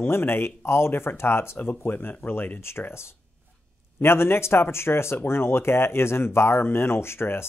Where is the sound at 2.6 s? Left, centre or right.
Left.